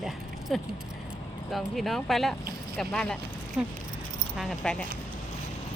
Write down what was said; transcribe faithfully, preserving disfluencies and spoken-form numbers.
สองพี่น้องไปแล้ว กลับบ้านแล้ว พากันไปแล้ว